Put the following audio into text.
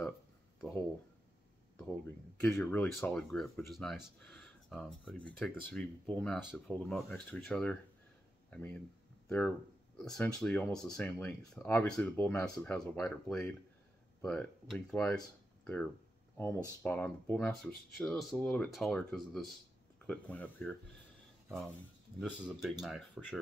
Up the whole thing. It gives you a really solid grip, which is nice. But if you take the Civivi Bullmastiff, hold them up next to each other, I mean, they're essentially almost the same length. Obviously, the Bullmastiff has a wider blade, but lengthwise, they're almost spot on. The Bullmastiff is just a little bit taller because of this clip point up here. And this is a big knife for sure.